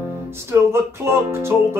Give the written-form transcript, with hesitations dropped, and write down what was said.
Still the clock told